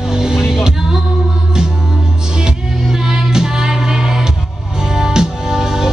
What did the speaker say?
No one's gonna chip my diamond.